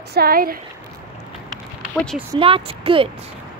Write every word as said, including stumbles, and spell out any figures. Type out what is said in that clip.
Side, which is not good.